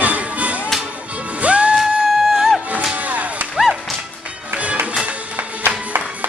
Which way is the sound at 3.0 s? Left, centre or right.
Right.